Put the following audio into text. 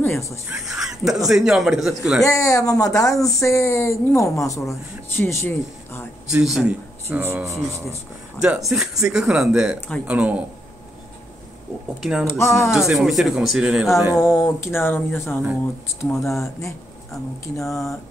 は優しい。男性にはあんまり優しくない。いやいや、まあまあ男性にもまあそら真摯に、はい。真摯に。はい、真摯ですから。はい。じゃあせっかくなんで、沖縄のですね、女性も見てるかもしれないので、沖縄の皆さん、ちょっとまだね、沖縄。